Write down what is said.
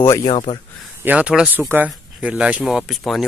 हुआ यहाँ पर, यहाँ थोड़ा सूखा है, फिर लास्ट में वापस पानी।